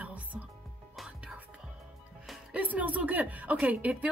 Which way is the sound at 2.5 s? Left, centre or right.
Right.